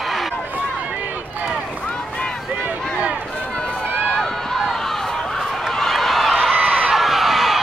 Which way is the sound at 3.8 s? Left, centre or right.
Right.